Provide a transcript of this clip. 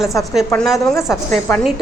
Subscribe பண்ணாதவங்க subscribe பண்ணிவிட்டு.